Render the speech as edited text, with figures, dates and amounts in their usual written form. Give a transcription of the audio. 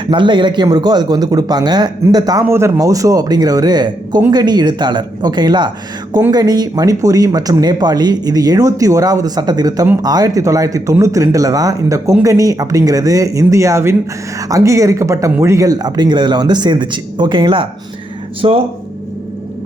நல்ல இலக்கியம் இருக்கோ அதுக்கு வந்து கொடுப்பாங்க. இந்த தாமோதர் மௌசோ அப்படிங்கிறவர் கொங்கணி எழுத்தாளர். ஓகேங்களா? கொங்கணி, மணிப்பூரி மற்றும் நேபாளி. இது 71வது சட்ட திருத்தம் 1992 தான் இந்த கொங்கணி அப்படிங்கிறது இந்தியாவின் அங்கீகரிக்கப்பட்ட மொழிகள் அப்படிங்கிறதுல வந்து சேர்ந்துச்சு. ஓகேங்களா? ஸோ